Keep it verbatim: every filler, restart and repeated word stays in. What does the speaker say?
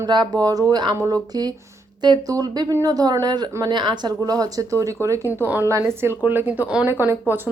বড়ই, আমলকি, তেঁতুল বিভিন্ন ধরনের মানে আচারগুলো হচ্ছে তৈরি করে কিন্তু অনলাইনে সেল করলে কিন্তু অনেক অনেক পছন্দ।